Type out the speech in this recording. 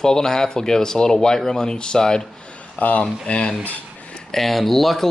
12.5 will give us a little white room on each side, and luckily.